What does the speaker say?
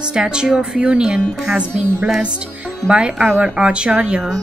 Statue of Union has been blessed by our Acharya